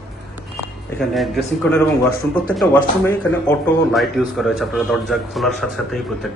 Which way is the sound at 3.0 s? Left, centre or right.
Centre.